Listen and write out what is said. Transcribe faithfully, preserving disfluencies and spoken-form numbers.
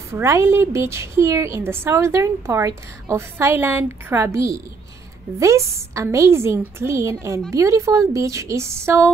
Railay Beach here in the southern part of Thailand, Krabi. This amazing, clean, and beautiful beach is so